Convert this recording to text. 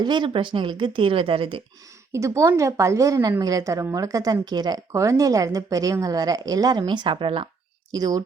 பல்வேறு பிரச்சனைகளுக்கு தீர்வு தருது. இது போன்ற பல்வேறு நன்மைகளை தரும் முடக்கத்தான் கீரை குழந்தையிலேருந்து பெரியவங்கள் வர எல்லாருமே சாப்பிடலாம். இது.